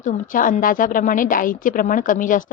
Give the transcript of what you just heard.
तुमच्या अंदाजाप्रमाणे डाळीचे प्रमाण कमी जास्त.